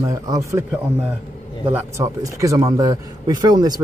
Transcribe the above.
I'll flip it on the laptop. It's because I'm on the. We filmed this.